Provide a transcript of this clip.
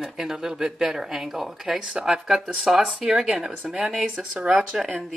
In a little bit better angle. Okay, so I've got the sauce here again. It was the mayonnaise, the sriracha, and